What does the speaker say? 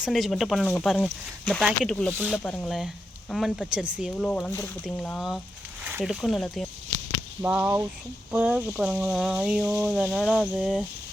Percentage மட்டும் பண்ணணுங்க. பாருங்கள், இந்த பேக்கெட்டுக்குள்ளே புல்லை பாருங்களேன். அம்மன் பச்சரிசி எவ்வளோ வளர்ந்துருக்கு பார்த்தீங்களா? எடுக்கணும் எல்லாத்தையும். வாவ், சூப்பராக இருக்குது பாருங்களேன். ஐயோ, இது என்னடா அது?